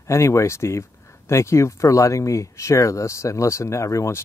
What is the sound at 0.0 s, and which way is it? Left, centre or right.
Speech, left.